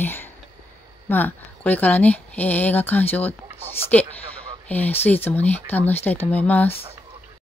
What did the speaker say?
まあ、これからね、映画鑑賞して、スイーツもね、堪能したいと思います。